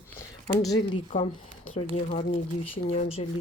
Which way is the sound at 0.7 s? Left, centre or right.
Centre.